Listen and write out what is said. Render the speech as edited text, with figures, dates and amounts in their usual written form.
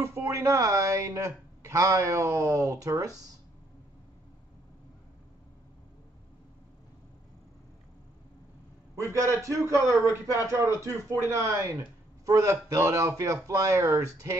249, Kyle Turris. We've got a two-color rookie patch auto, 249 for the Philadelphia Flyers,